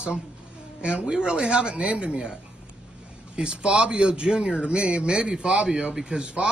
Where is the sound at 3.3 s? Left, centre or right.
Right.